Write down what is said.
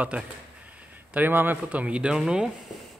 Patrech. Tady máme potom jídelnu.